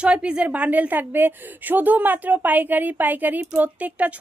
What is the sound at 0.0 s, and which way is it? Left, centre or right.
A woman's voice, right.